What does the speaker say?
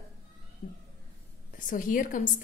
So here comes